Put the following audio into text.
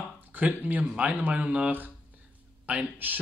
Könnten wir meiner Meinung nach ein